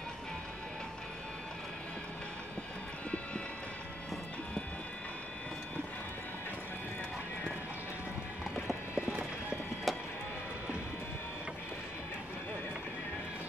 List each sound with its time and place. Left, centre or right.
9.0 s clip-clop: right
9.9 s vehicle: centre